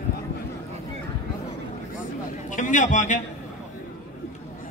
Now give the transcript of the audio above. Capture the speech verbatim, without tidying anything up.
Kimga aka?